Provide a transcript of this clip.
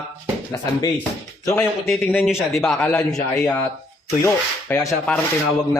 Na sunbase. So ngayon kung titingnan niyo siya, di ba akala niyo siya ay tuyo. Kaya siya parang tinawag na